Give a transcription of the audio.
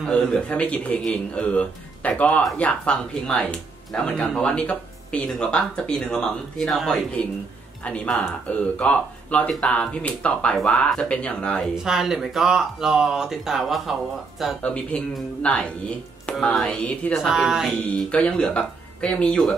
เออเหลือแค่ไม่กี่เพลงเองเออแต่ก็อยากฟังเพลงใหม่แล้วเหมือนกันเพราะว่านี่ก็ปีหนึ่งแล้วปะจะปีหนึ่งแล้วมั้งที่นางปล่อยเพลงอันนี้มาเออก็รอติดตามพี่มิกต่อไปว่าจะเป็นอย่างไร ใช่หรือไม่ก็รอติดตามว่าเขาจะ เออมีเพลงไหนไหมที่จะทำ MV ก็ยังเหลือแบบก็ยังมีอยู่แบบ